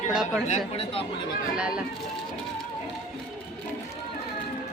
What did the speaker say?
કપડા પણ છે. લાલા.